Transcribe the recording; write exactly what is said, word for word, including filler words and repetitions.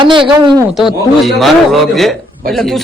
તને કહું હું તો તું ઈ મારો વ્લોગ છે. એટલે તું.